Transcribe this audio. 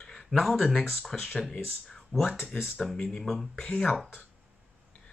Now the next question is, what is the minimum payout?